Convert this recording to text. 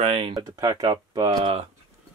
Rain. Had to pack up.